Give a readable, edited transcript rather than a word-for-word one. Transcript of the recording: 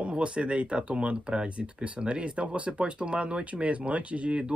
Como você daí está tomando para desentupir seu nariz, então você pode tomar à noite mesmo, antes de